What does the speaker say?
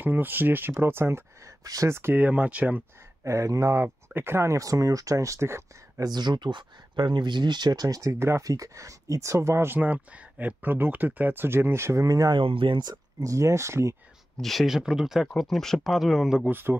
Minus 30%. Wszystkie je macie na ekranie. W sumie już część tych zrzutów pewnie widzieliście, część tych grafik. I co ważne, produkty te codziennie się wymieniają, więc jeśli dzisiejsze produkty akurat nie przypadły wam do gustu,